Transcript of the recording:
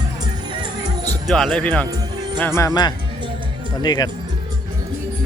สุดยอดเลยพี่น้อง มามามา ตอนนี้ก็